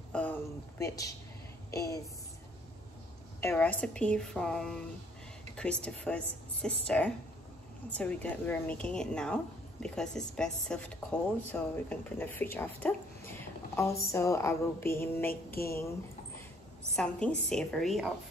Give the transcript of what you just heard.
which is a recipe from Christopher's sister. So we're making it now because it's best served cold, so we're gonna put in the fridge after. Also, I will be making something savory out.